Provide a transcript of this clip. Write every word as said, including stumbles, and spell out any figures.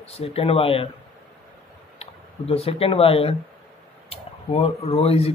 Second wire. To the second wire, rho is.